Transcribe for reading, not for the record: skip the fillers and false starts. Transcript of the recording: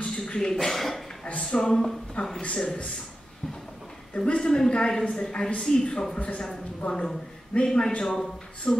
To create a strong public service. The wisdom and guidance that I received from Professor Mkhondo made my job so